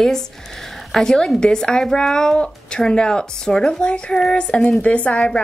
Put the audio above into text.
I feel like this eyebrow turned out sort of like hers, and then this eyebrow